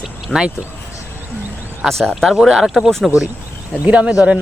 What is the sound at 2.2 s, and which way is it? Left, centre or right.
Speech, centre.